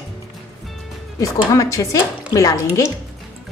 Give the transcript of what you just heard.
इसको हम अच्छे से मिला लेंगे।